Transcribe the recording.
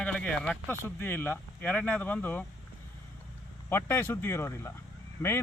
ಗಳಿಗೆ ರಕ್ತ ಶುದ್ಧಿ ಇಲ್ಲ. ಎರಡನೇದು ಬಂದು ಹೊಟ್ಟೆ ಶುದ್ಧಿ ಇರೋದಿಲ್ಲ. ಮೇಯ್ನ್.